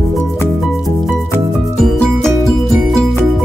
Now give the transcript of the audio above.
(no speech)